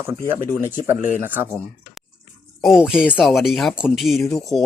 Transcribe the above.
คุณพี่ครับไปดูในคลิปกันเลยนะครับผม โอเค สวัสดีครับคุณพี่ทุกๆค